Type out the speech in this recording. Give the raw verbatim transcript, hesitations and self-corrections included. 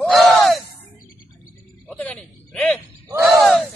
Otegani, tres.